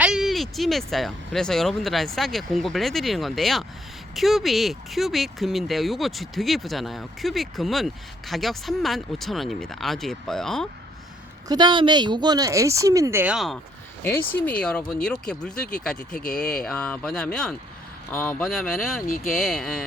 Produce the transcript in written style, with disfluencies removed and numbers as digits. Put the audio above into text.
빨리 찜했어요. 그래서 여러분들한테 싸게 공급을 해드리는 건데요. 큐빅 금인데요. 요거 되게 예쁘잖아요. 큐빅 금은 가격 35,000원입니다. 아주 예뻐요. 그 다음에 요거는 애심인데요. 애심이 여러분 이렇게 물들기까지 되게 뭐냐면은 이게